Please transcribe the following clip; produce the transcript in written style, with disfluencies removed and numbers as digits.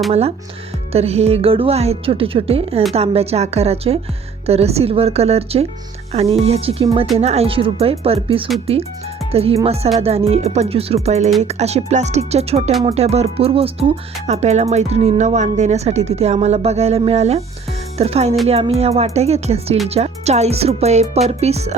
आम्हाला. तर हे गडू आहेत छोटे छोटे तांब्याच्या आकाराचे, तर सिल्वर कलरचे आणि ह्याची किंमत आहे ना 80 रुपये पर पीस होती. तर ही मसालादानी 25 रुपयाला एक. असे प्लास्टिकच्या छोट्या मोठ्या भरपूर वस्तू आपल्याला मैत्रिणींना वाण देण्यासाठी तिथे आम्हाला बघायला मिळाल्या. तर फायनली आम्ही या वाट्या घेतल्या स्टीलच्या, 40 रुपये पर पीस.